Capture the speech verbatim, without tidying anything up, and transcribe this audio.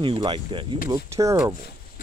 You like that. You look terrible.